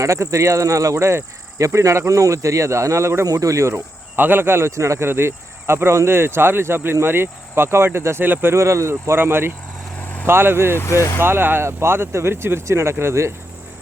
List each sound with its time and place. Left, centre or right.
0.0 s speech: right
3.2 s speech: right
4.2 s speech: right
4.7 s speech: right
8.5 s speech: right
10.0 s vehicle: left
10.2 s speech: right
10.8 s speech: left
11.2 s speech: right